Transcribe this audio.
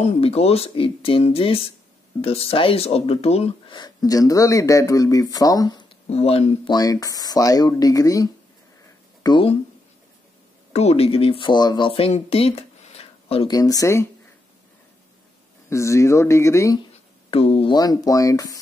Because it changes the size of the tool. Generally that will be from 1.5 degree to 2 degree for roughing teeth, or you can say 0 degree to 1.5.